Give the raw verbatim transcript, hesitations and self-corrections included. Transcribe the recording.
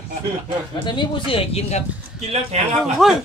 มันจะมีผู้ซื้อให้กินครับ กินแล้วแข็งครับ